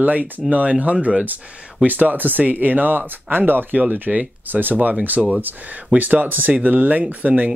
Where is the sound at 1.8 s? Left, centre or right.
Right.